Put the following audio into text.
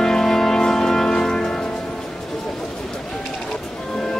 (no speech)